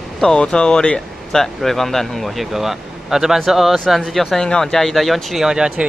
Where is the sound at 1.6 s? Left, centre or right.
Centre.